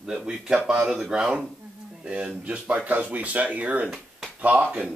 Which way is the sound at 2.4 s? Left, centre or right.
Right.